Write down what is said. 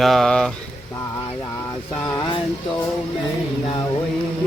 મારા સંતો મેં.